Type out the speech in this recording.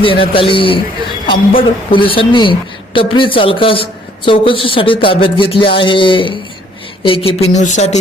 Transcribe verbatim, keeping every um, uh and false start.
देण्यात आली. अंबड पोलिसांनी टपरी चालकास चौकशीसाठी ताब्यात घेतले आहे. एकेपी न्यूजसाठी.